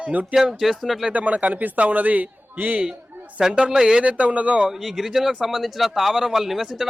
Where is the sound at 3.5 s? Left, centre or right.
Right.